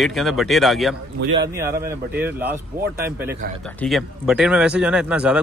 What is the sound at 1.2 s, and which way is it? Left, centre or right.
Speech, right.